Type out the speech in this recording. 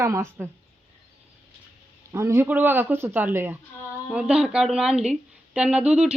काम असतं. आणि इकडं बघा कसं चाललंय या. धार काढून आणली त्यांना दूध.